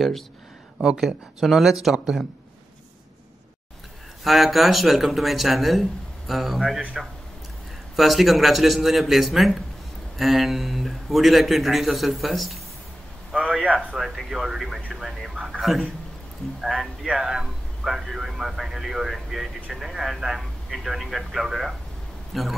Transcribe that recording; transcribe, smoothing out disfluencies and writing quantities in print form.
Years. Okay, so now let's talk to him. Hi Akash, welcome to my channel. Hi, Jishnu. Firstly, congratulations on your placement. And would you like to introduce yourself first? Yeah, so I think you already mentioned my name, Akash. And yeah, I'm currently doing my final year in VIT Chennai, and I'm interning at Cloudera. Okay.